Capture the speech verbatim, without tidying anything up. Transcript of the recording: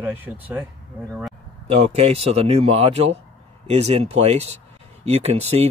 I should say, right around. Okay, so the new module is in place. You can see